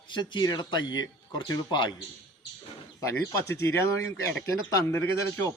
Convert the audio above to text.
പച്ചച്ചീരയുടെ തയ്യ് കുറച്ചുകൂടി പാകി. സംഗതി പച്ചച്ചീര എന്ന് പറഞ്ഞാൽ ഇടയ്ക്ക് അതിന്റെ തണ്ടിനൊക്കെ ചില ചുവപ്പ്.